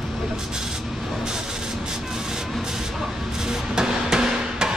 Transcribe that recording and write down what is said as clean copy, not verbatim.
(no speech)